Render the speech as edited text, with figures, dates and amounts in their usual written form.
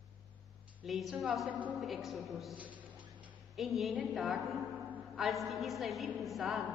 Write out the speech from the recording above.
Lesung aus dem Buch Exodus. In jenen Tagen, als die Israeliten sahen,